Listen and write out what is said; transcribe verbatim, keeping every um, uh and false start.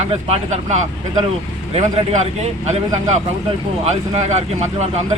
Congress party తరఫున పెద్దలు రేవంత్ రెడ్డి గారికి, అదేవిధంగా ప్రభుత్వ విప్ ఆదిత్యనాథ్ గారికి, మంత్రివర్గం అందరికీ.